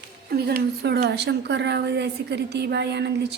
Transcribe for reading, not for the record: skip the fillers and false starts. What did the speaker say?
विघ्न सोडवा. शंकरराव ऐसे करीती बाई आनंदलीची.